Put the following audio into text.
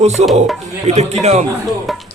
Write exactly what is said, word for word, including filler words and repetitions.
বসো। এটা কি নাম?